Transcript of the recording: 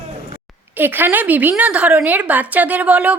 এখানে বিভিন্ন ধরনের বাচ্চাদের বলো।